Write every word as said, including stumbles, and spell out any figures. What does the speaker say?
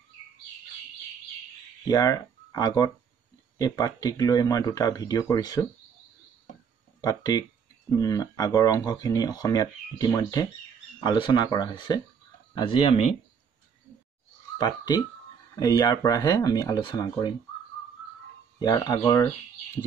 ইয়াৰ আগত এই পাঠটিক লৈ মই দুটা ভিডিঅ' কৰিছোঁ। পাঠটিক আগৰ অংশখিনি অসমীয়াত ইতিমধ্যে আলোচনা কৰা হৈছে। আজি আমি পাঠটি ইয়াৰ পৰাহে আমি আলোচনা কৰিম। ইয়াৰ আগৰ।